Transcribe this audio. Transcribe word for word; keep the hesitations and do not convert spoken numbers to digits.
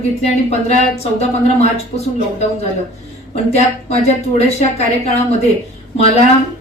घेतली आणि पंधरा चौदा पंधरा मार्च पासून लॉकडाऊन झालं. पण त्यात माझ्या थोड्याशा कार्यकाळामध्ये मला.